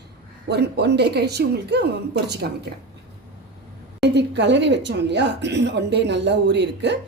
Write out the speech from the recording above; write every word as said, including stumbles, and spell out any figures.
One one day கழித்து உங்களுக்கு பொரிச்சு காமிக்கிறேன். இது கலரி வச்சோம் இல்லையா, ஒன் டே நல்லா ஊறி இருக்குது.